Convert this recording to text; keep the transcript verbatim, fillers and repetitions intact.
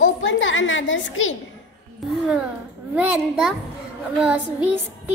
Open the another screen. When the uh, we.